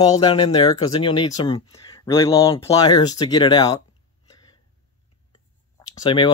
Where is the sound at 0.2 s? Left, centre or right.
Centre.